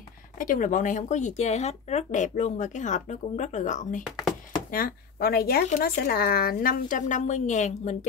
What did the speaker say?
Nói chung là bộ này không có gì chê hết, rất đẹp luôn và cái hộp nó cũng rất là gọn này. Đó, bộ này giá của nó sẽ là 550.000. Mình.